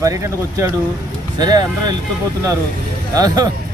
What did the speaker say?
పర్యటనకు వచ్చాడు. సరే, అందరూ వెళ్తూ పోతున్నారు.